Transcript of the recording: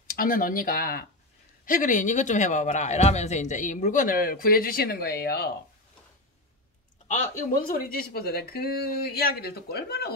아는 언니가 해그린 이것 좀 해봐봐라 이러면서 이제 이 물건을 구해주시는 거예요. 아, 이거 뭔 소리지 싶어서 내가 그 이야기를 듣고 얼마나